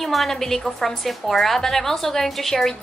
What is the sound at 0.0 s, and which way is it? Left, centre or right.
A woman's voice, centre.